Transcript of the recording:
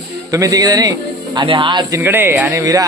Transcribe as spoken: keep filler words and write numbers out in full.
तुम्ही तिघे जणी आणि हा चिनकडे आणि विरा.